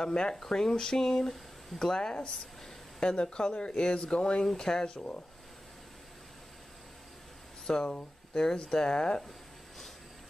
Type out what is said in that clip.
Matte Cremesheen Glass, and the color is Going Casual. So there's that.